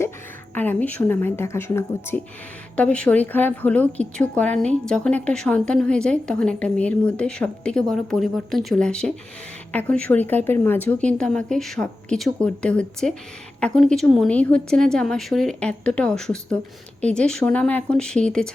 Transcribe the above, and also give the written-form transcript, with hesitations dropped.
আর আমি সোনামায়ের দেখাশোনা করছি। তবে শরীর খারাপ হলেও কিচ্ছু করার নেই। যখন একটা সন্তান হয়ে যায় তখন একটা মেয়ের মধ্যে সবথেকে বড় পরিবর্তন চলে আসে। এখন শরীর খারাপের মাঝেও কিন্তু আমাকে সব কিছু করতে হচ্ছে। এখন কিছু মনেই হচ্ছে না যে আমার শরীর এতটা অসুস্থ। এই যে সোনামা এখন সিঁড়িতে।